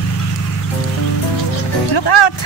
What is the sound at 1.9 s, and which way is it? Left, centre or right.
Music, left.